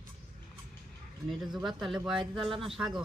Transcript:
মানে এটা জোগাড় তাহলে বয়া দিতে পারলাম না, শাকও।